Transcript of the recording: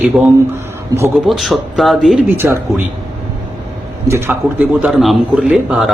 এবং ভগবত সত্তাদের বিচার করি, যে ঠাকুর দেবতার নাম করলে বা।